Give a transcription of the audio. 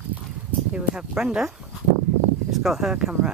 Here we have Brenda, who's got her camera.